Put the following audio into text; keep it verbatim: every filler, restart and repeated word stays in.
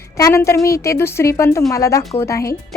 त्यानंतर मी इथे दुसरी पण तुम्हाला दाखवत आहे.